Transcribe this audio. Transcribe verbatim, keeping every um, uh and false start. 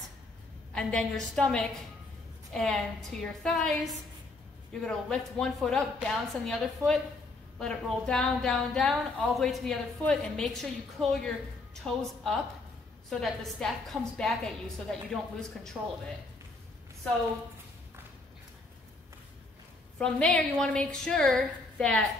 And then your stomach and to your thighs. You're gonna lift one foot up, balance on the other foot, let it roll down, down, down, all the way to the other foot, and make sure you curl your toes up so that the stack comes back at you so that you don't lose control of it. So from there, you wanna make sure that